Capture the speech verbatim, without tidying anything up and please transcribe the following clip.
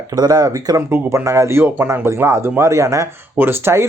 கிட்டத்தட்ட விக்ரம் டூக்கு பண்ணாங்க, லியோ பண்ணாங்க பார்த்தீங்களா, அது மாதிரியான ஒரு ஸ்டைல்.